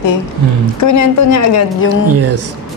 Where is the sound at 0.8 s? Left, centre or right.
Left.